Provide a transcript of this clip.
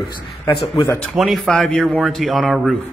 That's with a 25-year warranty on our roof.